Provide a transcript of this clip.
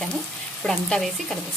ఇప్పుడు అంతా వేసి కలిపేస్తాను.